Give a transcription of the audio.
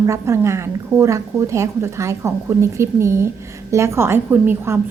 รับพลังงานคู่รักคู่แท้คนสุดท้ายของคุณในคลิปนี้ และขอให้คุณมีความ